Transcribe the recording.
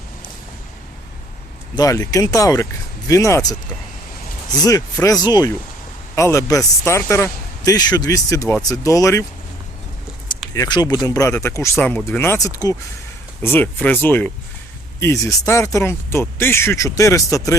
Далі кентаврик 12 з фрезою, але без стартера, 1220 доларів. Якщо будемо брати таку ж саму 12 з фрезою і зі стартером, то 1430.